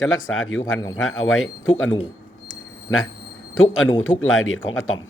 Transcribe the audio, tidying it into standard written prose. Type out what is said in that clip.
จะรักษาผิวพรรณของพระเอาไว้ทุกอนู นะทุกอนูทุกรายละเอียดของอะตอม